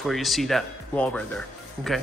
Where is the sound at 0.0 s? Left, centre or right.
Centre.